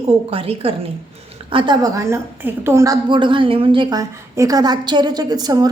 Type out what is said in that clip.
ओकारी करणे. आता बघा ना, एक तोंडात बोट घालणे म्हणजे काय? एखादा आश्चर्यचकित समोर.